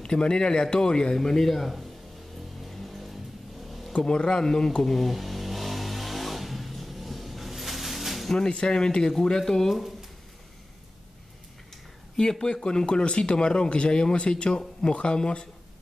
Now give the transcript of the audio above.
De manera aleatoria, de manera como random, como no necesariamente que cubra todo. Y después con un colorcito marrón que ya habíamos hecho, mojamos.